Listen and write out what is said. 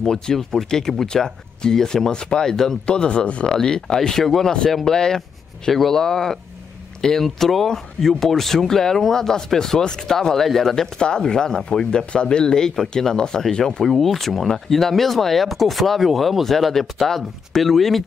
Motivos por que que Butiá queria se emancipar, e dando todas as ali. Aí chegou na Assembleia, chegou lá, entrou, e o Porciúncula era uma das pessoas que estava lá, ele era deputado já, né? Foi um deputado eleito aqui na nossa região, foi o último, né? E na mesma época o Flávio Ramos era deputado pelo